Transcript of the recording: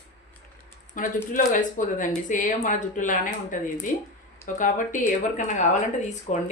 మన జుట్టులో కలిసిపోతుందండి, సేమ్ మన జుట్టులానే ఉంటుంది ఇది. సో కాబట్టి ఎవరికైనా కావాలంటే తీసుకోండి.